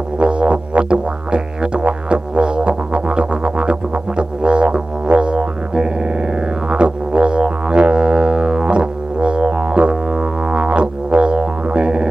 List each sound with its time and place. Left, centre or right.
0.2 s music: right